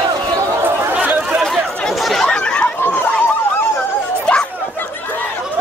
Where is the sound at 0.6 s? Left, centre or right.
Right.